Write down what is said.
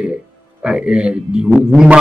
The woman.